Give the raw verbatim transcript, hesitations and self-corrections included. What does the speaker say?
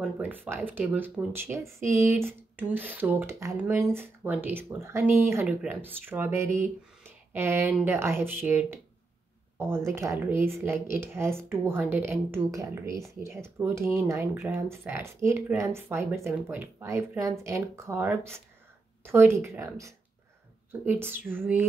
one point five tablespoon chia seeds, two soaked almonds, one teaspoon honey, one hundred grams strawberry. And I have shared all the calories, like it has two hundred and two calories. It has protein nine grams, fats eight grams, fiber seven point five grams, and carbs thirty grams. So it's really